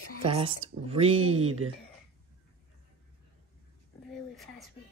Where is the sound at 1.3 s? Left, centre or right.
Right.